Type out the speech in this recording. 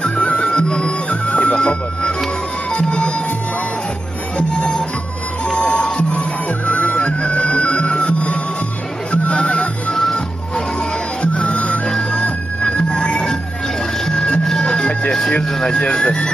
Типа хобот. Фьюзы, Надежда.